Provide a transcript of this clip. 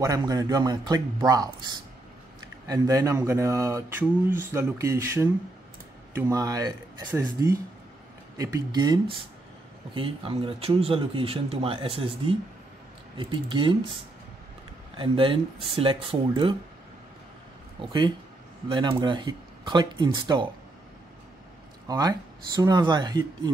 What I'm gonna do, I'm gonna click browse, and then I'm gonna choose the location to my SSD, Epic Games. Okay, I'm gonna choose the location to my SSD, Epic Games, and then select folder. Okay, then I'm gonna click install. Alright, soon as I hit